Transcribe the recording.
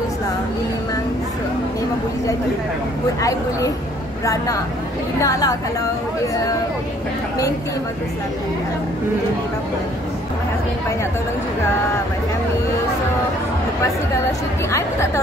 Lah. Ini memang boleh jadi. I boleh beranak Lina lah kalau dia maintain bagus lah. Jadi bapa. My husband banyak tolong juga, my family. So lepas ni kalau shooting, I pun tak tahu.